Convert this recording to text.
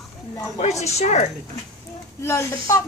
Where's your shirt? Lollipop.